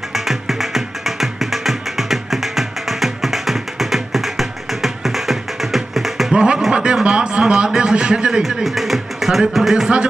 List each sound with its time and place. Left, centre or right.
0.1 s music: centre
6.3 s a sound: right
8.4 s speech: centre